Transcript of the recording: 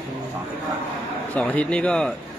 2 อาทิตย์กว่า 2 อาทิตย์นี่ก็